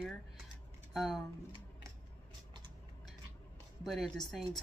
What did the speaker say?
But at the same